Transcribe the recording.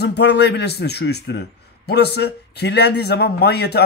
Zımparalayabilirsiniz şu üstünü. Burası kirlendiği zaman manyeti.